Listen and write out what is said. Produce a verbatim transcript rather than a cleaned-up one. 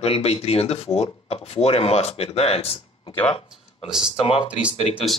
Twelve by three வந்து four. அப்போ four MR square தான் ஆன்சர். ஓகேவா? அந்த system of three spherical.